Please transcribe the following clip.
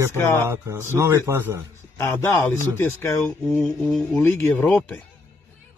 Prvaka, Novi Pazar. A da, ali Sutjeska je u Ligi Europe.